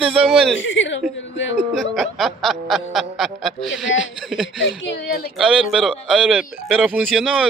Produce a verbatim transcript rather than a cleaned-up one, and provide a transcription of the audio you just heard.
Samuel? Se rompió el huevo. A ver, pero, a ver, pero funcionó.